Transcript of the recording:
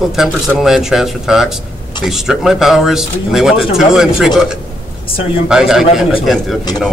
10% of land transfer tax. They stripped my powers, and they went to 2 and 3. Sir, you imposed a revenue I can't, okay, you know.